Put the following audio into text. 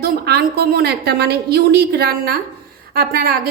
একদম আনকমন একটা মানে ইউনিক রান্না। আপনারা আগে।